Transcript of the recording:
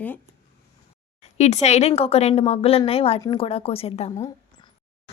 ఇటు సైడ్ ఇంకొక 2 మొగ్గలు ఉన్నాయి, వాటిని కూడా కోసేద్దాము.